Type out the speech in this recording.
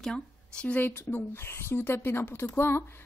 Hein. Si vous tapez n'importe quoi, hein.